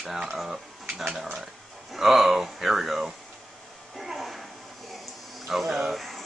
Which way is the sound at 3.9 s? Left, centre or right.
Centre.